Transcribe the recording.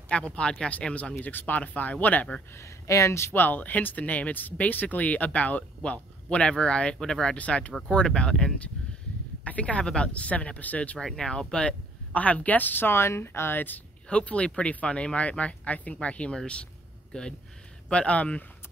Apple Podcasts, Amazon Music, Spotify, whatever. And, well, hence the name. It's basically about, well, whatever I decide to record about. And I think I have about 7 episodes right now, but I'll have guests on. It's hopefully pretty funny. I think my humor's good. But,